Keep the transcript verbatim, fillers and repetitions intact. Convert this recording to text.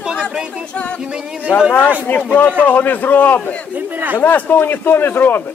Не прийде і мені не За нас ніхто того не зробить. За нас того ніхто не зробить.